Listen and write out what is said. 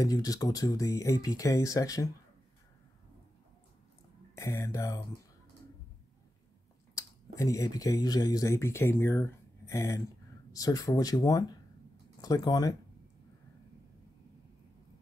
You just go to the APK section, and any APK, usually I use the APKMirror, and search for what you want, click on it.